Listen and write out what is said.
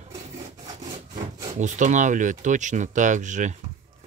Устанавливать точно так же.